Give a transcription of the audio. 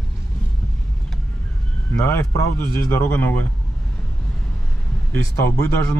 Да, и вправду здесь дорога новая. И столбы даже.